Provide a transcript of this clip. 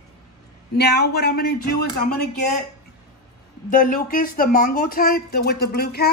Now what I'm gonna do is I'm gonna get the Lucas, the Mongo type, with the blue cap.